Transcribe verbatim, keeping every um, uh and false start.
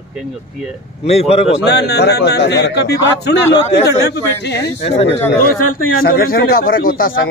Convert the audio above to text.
कहनी होती है। नहीं फर्क होता ना ना ना ना, कभी बात सुने लोग तो धरने पे बैठे हैं, दो साल तक संगठन का फर्क होता।